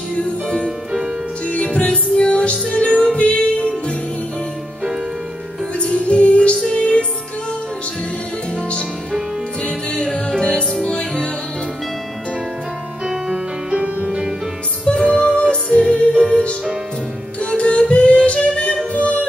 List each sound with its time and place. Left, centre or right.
0.2 s music: left
0.7 s music: centre
1.4 s music: left
5.8 s music: left
8.5 s music: left
13.3 s music: right
14.0 s music: right
15.1 s music: left
18.9 s yodeling: left